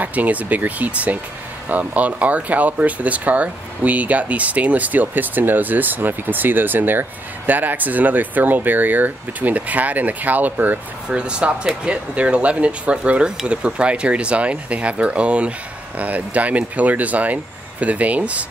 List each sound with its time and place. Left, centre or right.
0.0 s speech: right
11.1 s speech: centre